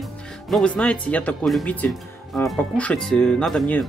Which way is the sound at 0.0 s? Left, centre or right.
Centre.